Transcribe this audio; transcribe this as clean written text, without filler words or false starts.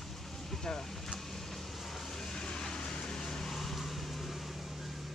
Kita.